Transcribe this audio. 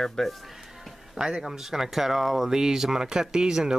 But I think I'm just going to cut all of these. I'm going to cut these into